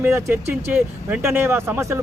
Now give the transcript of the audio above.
మీద చర్చించి వెంటనే ఆ సమస్యలు.